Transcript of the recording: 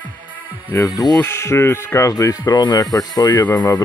Jest dłuższy z każdej strony, jak tak stoi jeden na